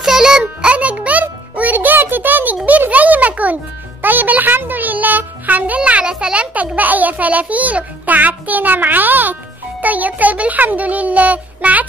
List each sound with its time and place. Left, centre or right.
0.0 s music: centre; by 2.8 s right
2.9 s a sound: right
4.0 s music: right
5.8 s a child's voice: centre